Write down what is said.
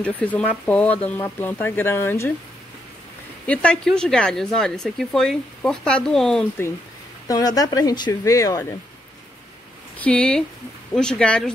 Eu fiz uma poda numa planta grande. E tá aqui os galhos, olha, esse aqui foi cortado ontem. Então já dá pra gente ver, olha, que os galhos.